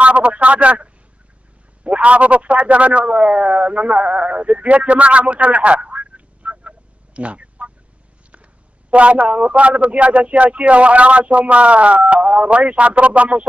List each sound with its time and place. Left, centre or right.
0.0 s a man's voice: right
1.9 s speech: right
7.2 s a sound: right
8.9 s speech: right